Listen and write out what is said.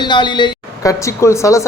நாளிலே கட்சிக்குள்.